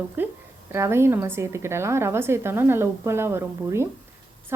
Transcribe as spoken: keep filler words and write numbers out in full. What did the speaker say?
அளவுக்கு ரவையும் நம்ம சேர்த்துக்கிடலாம். ரவை சேர்த்தோன்னா நல்லா உப்பெல்லாம் வரும் பூரி.